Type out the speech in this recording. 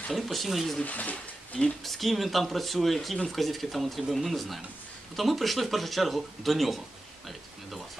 То він постійно їздить туди. І з ким він там працює, які він вказівки там отримує, ми не знаємо. Тобто ми прийшли в першу чергу до нього, навіть не до вас.